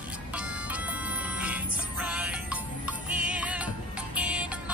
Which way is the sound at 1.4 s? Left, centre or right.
Centre.